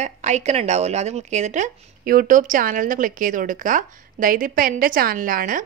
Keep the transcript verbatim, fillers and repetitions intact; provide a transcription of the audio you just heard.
Icon ഉണ്ടാവുമല്ലോ, അത് click ചെയ്തിട്ട് യൂട്യൂബ് ചാനലിൽ ക്ലിക്ക് ചെയ്ത് കൊടുക്കുക. അതായത് ഇപ്പോൾ എന്റെ ചാനലാണ്.